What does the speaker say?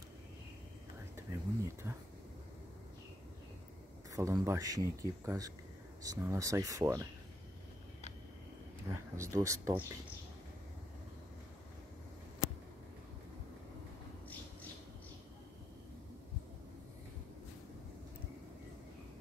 Ela também é bonita, ó. Tô falando baixinho aqui por causa que senão ela sai fora. As duas top.